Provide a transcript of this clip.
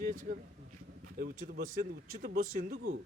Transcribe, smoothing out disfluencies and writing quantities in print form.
చేయొచ్చు కదా. ఉచిత బస్సు ఎందుకు? ఉచిత బస్సు ఎందుకు?